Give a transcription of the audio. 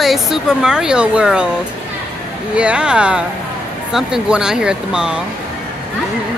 Super Mario World. Yeah, something going on here at the mall.